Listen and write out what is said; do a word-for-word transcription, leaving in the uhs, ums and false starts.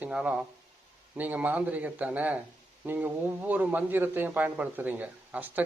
பேசினாலும் நீங்க மாந்திரிகத்தானே, நீங்க ஒவ்வொரு மந்திரத்தையும் பயன்படுத்துறீங்க. அஷ்ட.